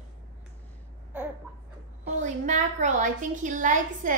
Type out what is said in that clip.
Holy mackerel, I think he likes it.